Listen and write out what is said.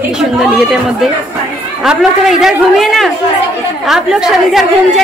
কি সুন্দর নিজেদের মধ্যে। आप लोग थोड़ा इधर घूमिए ना, आप लोग सब इधर घूम।